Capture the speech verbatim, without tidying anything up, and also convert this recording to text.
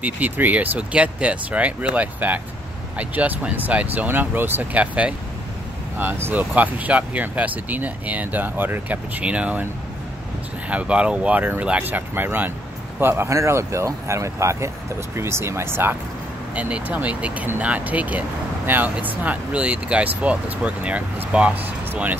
B P three here. So get this, right? Real life fact. I just went inside Zona Rosa Cafe. Uh, it's a little coffee shop here in Pasadena, and uh, ordered a cappuccino and just gonna have a bottle of water and relax after my run. Pull out a hundred dollar bill out of my pocket that was previously in my sock, and they tell me they cannot take it. Now, it's not really the guy's fault that's working there. His boss is the one that